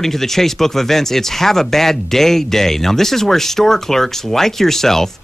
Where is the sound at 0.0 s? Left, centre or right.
Centre.